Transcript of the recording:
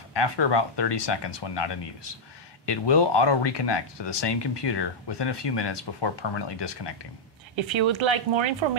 After about 30 seconds when not in use. It will auto-reconnect to the same computer within a few minutes before permanently disconnecting. If you would like more information,